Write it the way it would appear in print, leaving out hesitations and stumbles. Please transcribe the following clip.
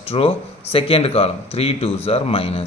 Row second column, 3 twos are minus.